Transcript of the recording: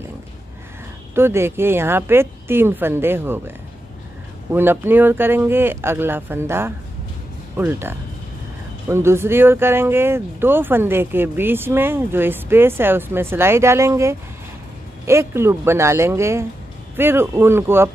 लेंगे। तो देखिए यहाँ पे 3 फंदे हो गए। ऊन अपनी ओर करेंगे, अगला फंदा उल्टा, ऊन दूसरी ओर करेंगे, 2 फंदे के बीच में जो स्पेस है उसमें सिलाई डालेंगे, एक लूप बना लेंगे, फिर ऊन को।